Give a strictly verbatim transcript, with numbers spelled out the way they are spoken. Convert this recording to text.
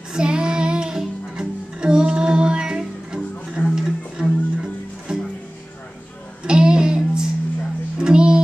Say war. It.